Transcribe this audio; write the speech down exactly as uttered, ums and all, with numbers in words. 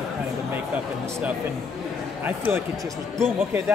Kind of the makeup and the stuff, and I feel like it just was boom. Okay, that.